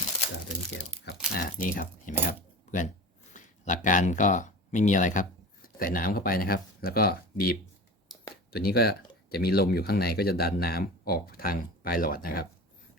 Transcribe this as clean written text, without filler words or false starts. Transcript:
ตัวนี้เกี่ยวครับนี่ครับเห็นไหมครับเพื่อน หลักการก็ไม่มีอะไรครับ ใส่น้ำเข้าไปนะครับ แล้วก็บีบ ตัวนี้ก็จะมีลมอยู่ข้างในก็จะดันน้ำออกทางปลายหลอดนะครับ